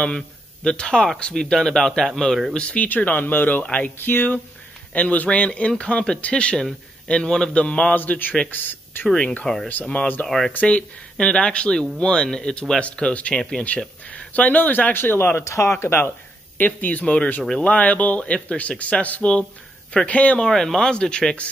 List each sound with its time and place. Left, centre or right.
0.7 s a man's voice: centre
2.5 s a man's voice: centre
9.4 s a man's voice: centre
10.5 s a man's voice: left
15.4 s speech: left
16.5 s speech: left
20.3 s a man's voice: centre